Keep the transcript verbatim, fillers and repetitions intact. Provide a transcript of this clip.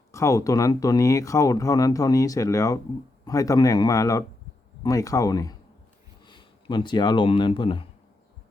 เข้าตัวนั้นตัวนี้เข้าเท่านั้นเท่านี้เสร็จแล้วให้ตำแหน่งมาแล้ว ไม่เข้านี่ มันเสียอารมณ์นั้นเพื่อนนะ